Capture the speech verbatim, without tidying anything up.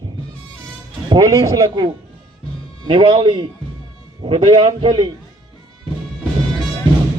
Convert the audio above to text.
పోలీసులకు నివాళి, హృదయాంజలి.